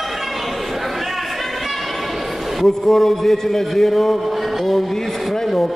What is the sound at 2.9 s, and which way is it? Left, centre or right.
A man's voice, centre.